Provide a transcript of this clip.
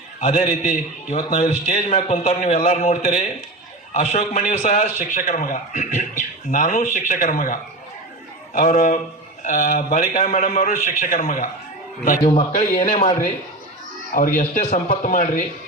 ಅದೇ ರೀತಿ ಇವತ್ತು ನಾವಿಲ್ಲಿ ಸ್ಟೇಜ್ ಮ್ಯಾಗ ಕುಂತವ್ರು ನೀವು ಎಲ್ಲರೂ ನೋಡ್ತೀರಿ. ಅಶೋಕ್ ಮಣಿಯು ಸಹ ಶಿಕ್ಷಕರ ಮಗ, ನಾನು ಶಿಕ್ಷಕರ ಮಗ, ಅವರು ಬಾಳಿಕಾಯಿ ಮೇಡಮ್ ಅವರು ಶಿಕ್ಷಕರ ಮಗ. ನೀವು ಮಕ್ಕಳಿಗೆ ಏನೇ ಮಾಡ್ರಿ, ಅವ್ರಿಗೆ ಎಷ್ಟೇ ಸಂಪತ್ತು ಮಾಡ್ರಿ.